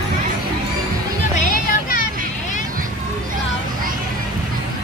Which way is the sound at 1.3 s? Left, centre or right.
Left.